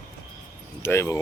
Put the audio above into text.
જય ભગવાન.